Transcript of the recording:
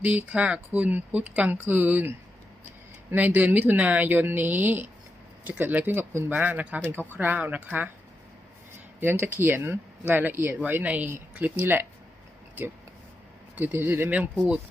ดีค่ะ คุณพุธกลางคืน ในเดือนมิถุนายนนี้ จะเกิดอะไรขึ้นกับคุณบ้างนะคะ เป็นคร่าวๆนะคะ เดี๋ยวฉันจะเขียนรายละเอียดไว้ในคลิปนี้แหละ เกี่ยว คือเดี๋ยวจะได้ไม่ต้องพูด